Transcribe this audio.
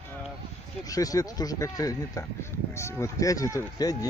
6 лет это уже как-то не так. Вот 5 это 5.